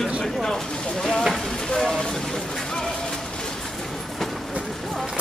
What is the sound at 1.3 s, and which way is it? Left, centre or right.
Stir, centre.